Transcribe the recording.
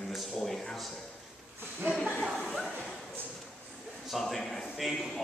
This holy hassock. Something I think